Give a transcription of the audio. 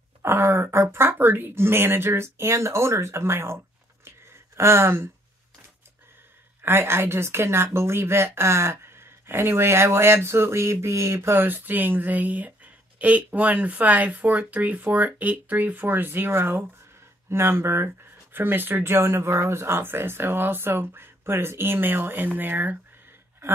Are property managers and the owners of my home. I just cannot believe it. Anyway, I will absolutely be posting the 815-434-8340 number for Mr. Joe Navarro's office. I will also put his email in there.